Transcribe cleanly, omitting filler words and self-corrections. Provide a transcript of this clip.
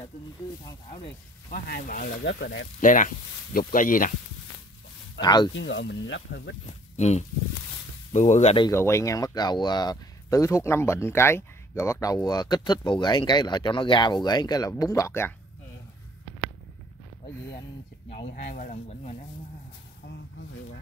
Cứ tham khảo đi, có hai bờ là rất là đẹp. Đây nè, dục cái gì nè. Ừ. Chứ gọi mình lắp hơi vít. Ừ. Bự bự ra đi rồi quay ngang bắt đầu tưới thuốc nấm bệnh cái, rồi bắt đầu kích thích bộ rễ cái là cho nó ra bộ rễ cái là bún đọt ra. Ừ. Bởi vì anh xịt nhồi hai ba lần bệnh mà nó không hiệu quả.